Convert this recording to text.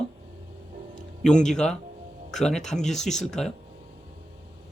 용기가 그 안에 담길 수 있을까요?